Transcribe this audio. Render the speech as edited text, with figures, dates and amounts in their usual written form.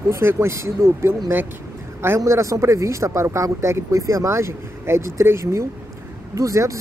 Curso reconhecido pelo MEC. A remuneração prevista para o cargo técnico em enfermagem é de R$ 3.200.